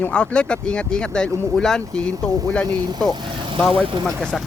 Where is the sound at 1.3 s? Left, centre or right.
Right.